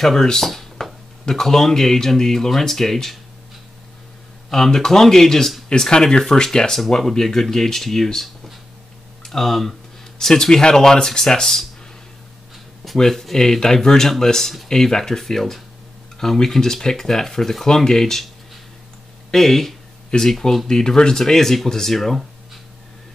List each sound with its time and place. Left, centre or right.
0.0 s speech: centre
0.5 s a sound: centre
1.2 s speech: centre
4.5 s speech: centre
12.8 s speech: centre
19.3 s speech: centre